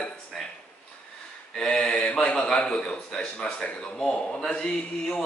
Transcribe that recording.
ですね、今顔料でお伝えしましたけども、同じよう